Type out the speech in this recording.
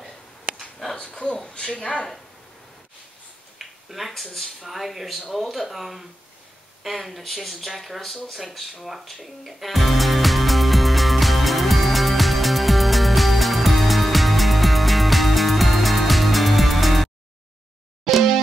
That was cool. She got it. Max is 5 years old, and she's a Jack Russell. Thanks for watching. And.